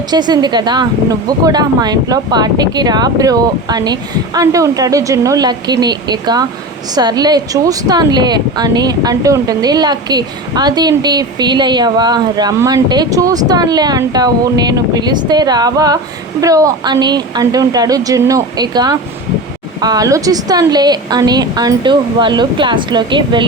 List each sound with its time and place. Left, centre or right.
0.1 s speech: centre